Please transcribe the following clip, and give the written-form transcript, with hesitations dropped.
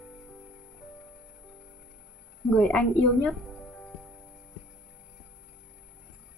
Người anh yêu nhất.